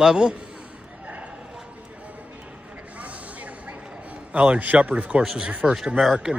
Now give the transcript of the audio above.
Level. Alan Shepard, of course, was the first American.